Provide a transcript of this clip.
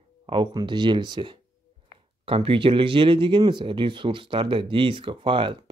Ауқымды желісі. Компьютерлік желі дегеніміз ресурстарды, диск, файл.